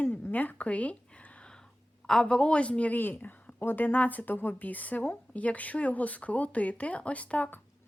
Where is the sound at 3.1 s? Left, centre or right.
Left.